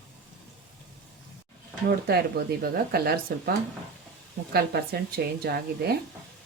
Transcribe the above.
ನೋಡ್ತಾ ಇರ್ಬೋದು, ಇವಾಗ ಕಲರ್ ಸ್ವಲ್ಪ 0.75% ಚೇಂಜ್ ಆಗಿದೆ.